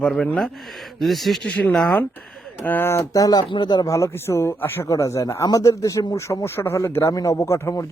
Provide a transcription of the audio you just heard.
পারবেন না। যদি সৃষ্টিশীল না হন তাহলে আপনারা দ্বারা ভালো কিছু আশা করা যায় না। আমাদের দেশের মূল সমস্যাটা হলো গ্রামীণ অবকাঠামোর।